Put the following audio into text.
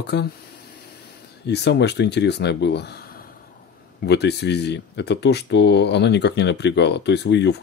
И самое, что интересное было в этой связи, это то, что она никак не напрягала. То есть вы ее